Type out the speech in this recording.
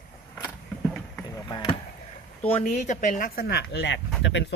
ดึงออกมา ตัวนี้จะเป็นลักษณะ rack จะเป็น